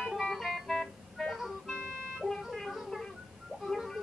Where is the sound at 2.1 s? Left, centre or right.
Centre.